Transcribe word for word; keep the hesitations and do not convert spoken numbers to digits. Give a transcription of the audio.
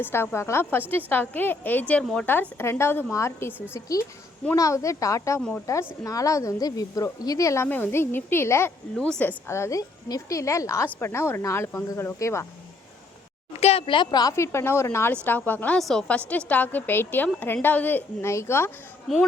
Stock பார்க்கலாம். First stock ஏஜர் Motors, ரெண்டாவது Maruti Suzuki, மூணாவது டாடா மோட்டார்ஸ், நாலாவது வந்து விப்ரோ. இது எல்லாமே வந்து நிஃப்டியில் லூசஸ், அதாவது நிஃப்டியில் லாஸ் பண்ண ஒரு நாலு பங்குகள், ஓகேவா? மிட் கேப்பில் ப்ராஃபிட் பண்ண ஒரு நாலு ஸ்டாக் பார்க்கலாம். So first stock Paytm, ரெண்டாவது நைகா, மூணு.